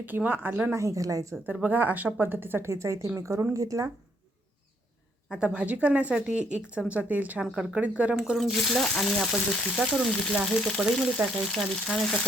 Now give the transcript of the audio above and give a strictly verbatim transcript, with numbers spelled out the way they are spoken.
किंवा आलं नाही घालायचं. तर बघा, अशा पद्धतीचा ठेचा इथे मी करून घेतला. आता भाजी करण्यासाठी एक चमचा तेल छान कडकडीत गरम करून घेतलं आणि आपण जो ठेचा करून घेतला आहे तो कढईमध्ये टाकायचा आणि छान याचा.